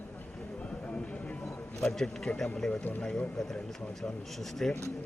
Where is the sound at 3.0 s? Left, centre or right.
Centre.